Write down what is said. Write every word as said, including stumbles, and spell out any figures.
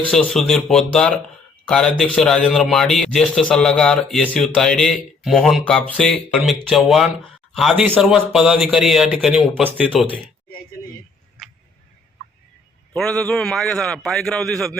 सुधीर पोद्दार, कार्याध्यक्ष राजेंद्र माडी, ज्येष्ठ सल्लागार एस यू तायडे, मोहन कापसे, वाल्मिक चव्हाण आदी सर्वच पदाधिकारी या ठिकाणी उपस्थित होते. थोडस तुम्ही मागे सरा, पाईकराव दिसत नाही.